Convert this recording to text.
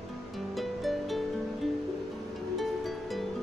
(no speech)